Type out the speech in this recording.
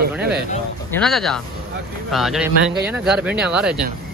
سݨے وے؟ ہے نا چاچا؟ ہاں، جیڑھی مہنگائی ہے نا، گھر بھنڈیاں وارے چ۔